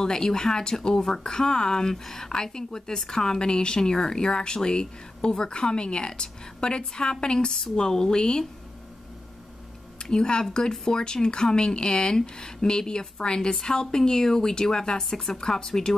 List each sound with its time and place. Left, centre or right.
0.0 s a woman's voice: left
3.3 s a woman's voice: left
10.0 s a woman's voice: left
10.7 s speech: centre
11.0 s a woman's voice: left